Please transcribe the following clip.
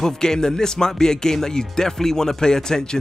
Of game, then this might be a game that you definitely want to pay attention